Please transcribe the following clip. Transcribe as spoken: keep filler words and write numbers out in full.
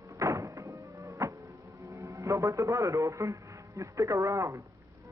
No buts about it, Olson. You stick around.